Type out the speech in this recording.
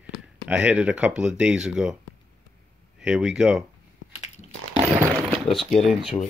I hit it a couple of days ago. Here we go. Let's get into it.